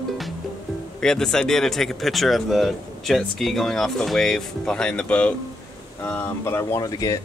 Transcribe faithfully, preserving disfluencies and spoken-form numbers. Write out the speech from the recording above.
We had this idea to take a picture of the jet ski going off the wave behind the boat, um, but I wanted to get